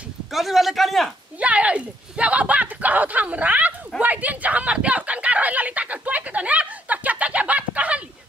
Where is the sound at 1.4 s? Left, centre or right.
Right.